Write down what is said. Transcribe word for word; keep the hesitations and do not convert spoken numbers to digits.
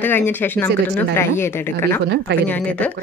അത് കഴിഞ്ഞ ശേഷം നമുക്കിതൊന്ന് ഫ്രൈ ചെയ്തെടുക്കണം. അപ്പോൾ ഞാനിത്.